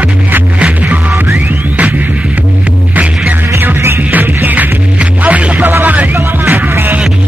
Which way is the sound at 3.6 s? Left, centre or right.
Right.